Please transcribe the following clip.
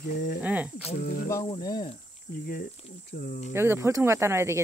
이게 네. 저, 이게 저 여기도 벌통 갖다 놔야 되겠.